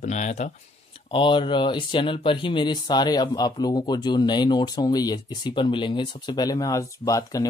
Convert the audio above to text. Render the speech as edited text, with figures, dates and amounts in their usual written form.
बनाया था और इस चैनल पर ही मेरे सारे अब आप लोगों को जो नए नोट्स होंगे ये इसी पर मिलेंगे। सबसे पहले मैं आज बात करने